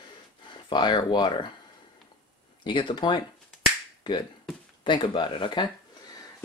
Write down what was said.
Fire, water. You get the point? Good. Think about it, okay?